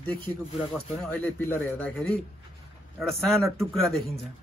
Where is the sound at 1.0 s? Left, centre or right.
Centre.